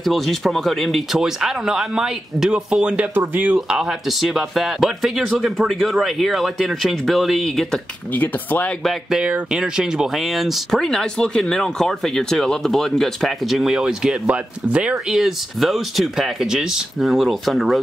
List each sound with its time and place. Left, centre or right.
0.0 s speech: centre
3.5 s speech: centre
8.1 s speech: left
9.1 s speech: centre